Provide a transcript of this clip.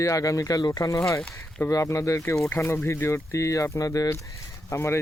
আগামীকাল ওঠানো হয় তবে আপনাদেরকে ওঠানো ভিডিওটি আপনাদের আমার এই।